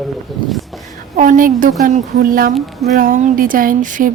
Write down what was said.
অনেক দোকান ঘুরলাম, রং, ডিজাইন।